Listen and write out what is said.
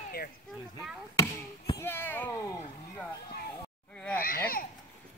Here. Oh, you got. Look at that, Nick.